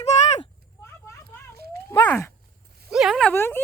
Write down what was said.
บ่ บ่อีหยังล่ะเบิ่งอี